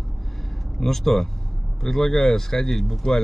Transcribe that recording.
Ну что, предлагаю сходить буквально.